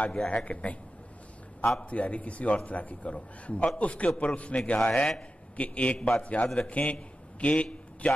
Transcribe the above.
गया है कि नहीं, आप तैयारी किसी और तरह की करो। और उसके ऊपर उसने कहा है कि एक बात याद रखें कि।